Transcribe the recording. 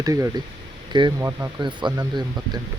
ಗಾಡಿ K 34 F 1188.